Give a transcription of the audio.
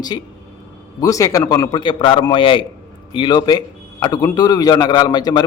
భూసేకరణ పనులు ఇప్పటికే ప్రారంభమయ్యాయి. ఈలోపే అటు గుంటూరు, విజయవాడ నగరాల మధ్య.